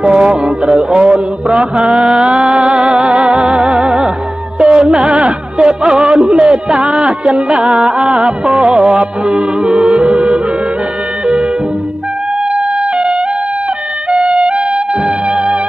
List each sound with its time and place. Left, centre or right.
0.1 s music: centre
0.9 s music: right
1.8 s mantra: right
2.3 s music: centre
4.6 s music: right
4.9 s music: centre
10.0 s music: right
12.9 s music: centre